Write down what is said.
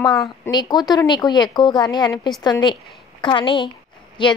అమ్మా, నీ కూతురు నీకు ఎక్కువగానే అనిపిస్తుంది, కానీ.